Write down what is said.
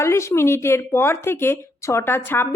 মিনিটের পর থেকে 6টা 26।